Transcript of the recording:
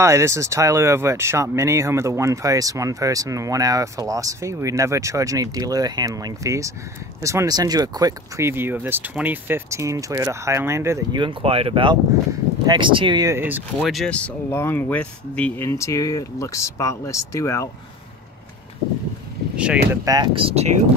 Hi, this is Tyler over at ShopMini, home of the one price, one person, 1 hour philosophy. We never charge any dealer handling fees. Just wanted to send you a quick preview of this 2015 Toyota Highlander that you inquired about. Exterior is gorgeous along with the interior. It looks spotless throughout. Show you the backs too.